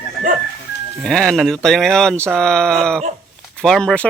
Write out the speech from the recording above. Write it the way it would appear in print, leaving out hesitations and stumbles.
Ayan, nandito tayo ngayon sa Farm Resort.